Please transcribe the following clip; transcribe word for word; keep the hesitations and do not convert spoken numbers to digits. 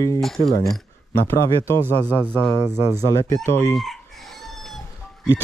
I tyle, nie? Naprawię to, za, za, za, za, zalepię to i... I